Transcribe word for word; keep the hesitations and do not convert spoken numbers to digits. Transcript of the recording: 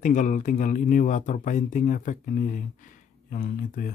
Tinggal tinggal ini water painting effect ini yang itu ya.